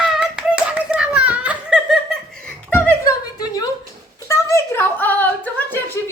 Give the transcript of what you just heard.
Prynia wygrała! Kto wygrał, Wituniu? Kto wygrał? O, zobaczcie, jak się